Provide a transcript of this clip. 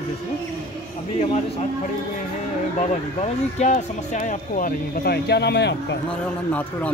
अभी हमारे साथ खड़े हुए हैं बाबा जी। बाबा जी, क्या समस्याएं आपको आ रही हैं, बताएं। क्या नाम है आपका? हमारा नाम नाथूराम।